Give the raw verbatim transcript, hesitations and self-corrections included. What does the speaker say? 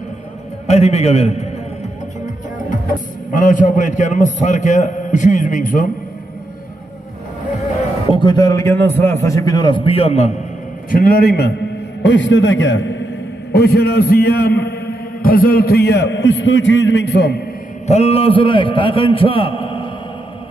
Ayting, beka bering. Mana chopilayotganimiz sarka uch yuz ming so'm. U ko'tarilgandan sirasi tashlab ketaverasiz bu yondan. Tushundilaringmi? Uchta taka. Uchalasi ham qizil tuya, usti uch yuz ming so'm. Tillozirak, taqinchoq.